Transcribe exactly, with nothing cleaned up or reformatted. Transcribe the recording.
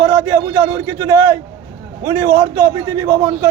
দিয়ে বোঝানোর কিছু নেই। উনি অর্ধ পৃথিবী ভ্রমণ করে।